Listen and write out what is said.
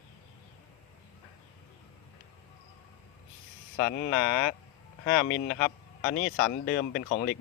สันหนา 5 มิลนะครับ อันนี้สันเดิมเป็นของเหล็ก